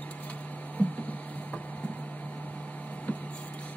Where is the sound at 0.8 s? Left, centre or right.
Left.